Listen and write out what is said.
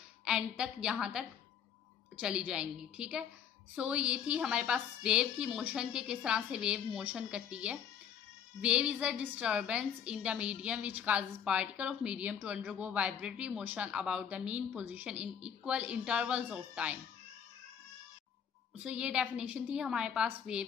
And तक, यहाँ तक चली जाएंगी, ठीक है। सो ये थी हमारे पास वेव की मोशन के किस तरह से वेव मोशन करती है। Wave is a disturbance in the medium which causes particle of medium to undergo vibratory motion about the mean position in equal intervals of time. So ये डेफिनेशन थी हमारे पास वेव।